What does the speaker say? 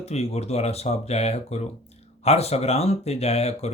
وی گردوارہ صاحب جایا کرو، ہر سنگراند تے جایا کرو۔